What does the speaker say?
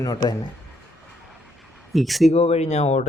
മുന്നോട്ട് തന്നെ. ഇക്സിഗോ വഴി ഞാൻ ഓർഡർ.